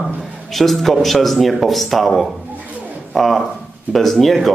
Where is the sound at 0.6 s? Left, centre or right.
Centre.